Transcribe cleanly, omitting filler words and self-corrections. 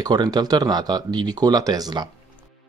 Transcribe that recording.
Corrente alternata di Nikola Tesla.